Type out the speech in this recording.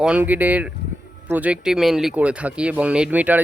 অনগ্রিডের প্রজেক্টই mainly করে থাকি এবং নেট মিটারের।